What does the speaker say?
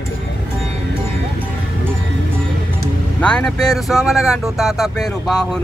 నాయన పేరు సోమలగండు, తాత పేరు బాహోను.